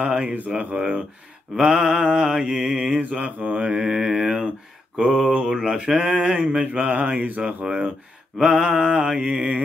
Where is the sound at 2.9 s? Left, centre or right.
Right.